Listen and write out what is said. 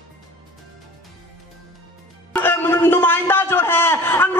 नुमाइंदा जो है।